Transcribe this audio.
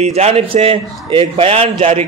जानिब से एक बयान जारी।